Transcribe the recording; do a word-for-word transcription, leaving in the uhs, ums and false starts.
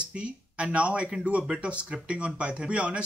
P, and now I can do a bit of scripting on Python. To be honest,